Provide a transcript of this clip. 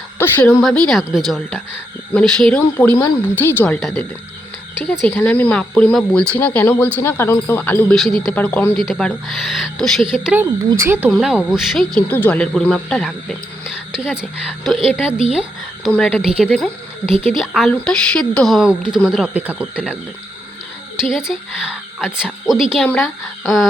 তো সেরমভাবেই রাখবে জলটা, মানে সেরম পরিমাণ বুঝেই জলটা দেবে, ঠিক আছে। এখানে আমি মাপ পরিমাপ বলছি না, কেন বলছি না, কারণ কেউ আলু বেশি দিতে পারো, কম দিতে পারো, তো সেক্ষেত্রে বুঝে তোমরা অবশ্যই কিন্তু জলের পরিমাপটা রাখবে, ঠিক আছে। তো এটা দিয়ে তোমরা এটা ঢেকে দেবে, ঢেকে দিয়ে আলুটা সেদ্ধ হওয়া অবধি তোমাদের অপেক্ষা করতে লাগবে, ঠিক আছে। আচ্ছা, ওদিকে আমরা